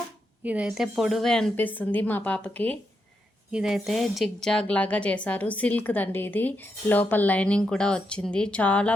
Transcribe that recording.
ఇదైతే పొడవే అనిపిస్తుంది మా పాపకి. ఇదైతే జిగ్ జాగ్ లాగా చేశారు. సిల్క్ దండి ఇది. లోపల లైనింగ్ కూడా వచ్చింది. చాలా.